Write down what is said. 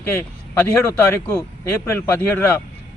17వ తారీఖు ఏప్రిల్ 17న.